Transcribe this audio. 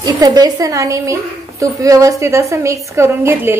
इथं बेसन आणि मी तूप व्यवस्थित असं मिक्स करून घेतलेलं.